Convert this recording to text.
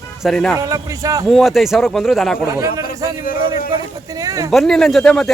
ಸರಿನಾ? 35,000ಕ್ಕೆ ಬಂದರೂ ದನ ಕೊಡ್ಬೋದು. ಬನ್ನಿ ನನ್ನ ಜೊತೆ ಮತ್ತೆ.